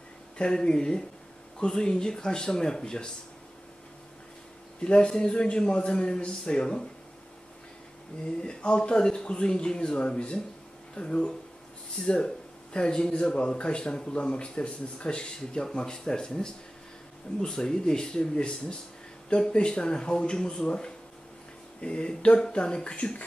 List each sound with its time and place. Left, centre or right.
0.4 s speech: left
4.8 s speech: left
8.4 s speech: left
12.7 s speech: left